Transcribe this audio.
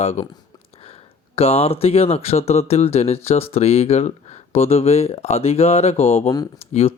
കാർത്തിക നക്ഷത്രത്തിൽ ജനിച്ച സ്ത്രീകൾ പൊതുവെ അധികാരകോപം,